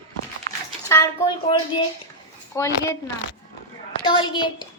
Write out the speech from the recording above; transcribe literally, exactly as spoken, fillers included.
Charcoal Colgate. Colgate না। Tollgate.